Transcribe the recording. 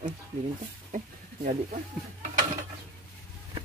Bilin pa. Eh, yadi pa.